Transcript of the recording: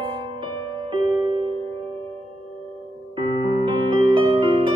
(no speech)